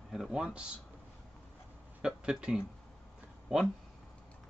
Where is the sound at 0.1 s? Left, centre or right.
Centre.